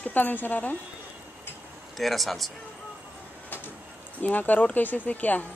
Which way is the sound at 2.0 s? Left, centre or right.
Centre.